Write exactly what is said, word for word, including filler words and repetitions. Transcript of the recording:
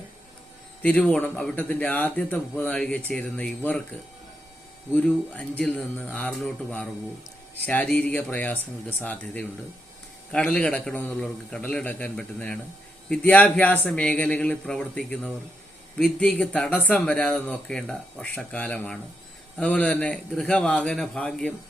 തിരുവോണം അവിട്ടത്തിന്റെ ആദ്യത്തെ മുപ്പത് നാഴിക ചേരുന്ന ഇവർക്ക് ഗുരു അഞ്ചിൽ നിന്ന് ആറിലോട്ട് മാറുമ്പോൾ ശാരീരിക പ്രയാസങ്ങൾക്ക് സാധ്യതയുണ്ട്. കടൽ കടക്കണമെന്നുള്ളവർക്ക് കടൽ കടക്കാൻ പറ്റുന്നതാണ്. വിദ്യാഭ്യാസ മേഖലകളിൽ പ്രവർത്തിക്കുന്നവർ വിദ്യയ്ക്ക് തടസ്സം വരാതെ നോക്കേണ്ട വർഷക്കാലമാണ്. അതുപോലെ തന്നെ ഗൃഹവാഹന ഭാഗ്യം.